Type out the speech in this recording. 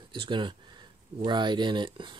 is going to ride in it.